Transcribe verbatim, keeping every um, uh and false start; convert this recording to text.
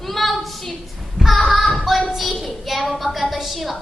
Молчит. Ага, он тихий. Я его пока тащила.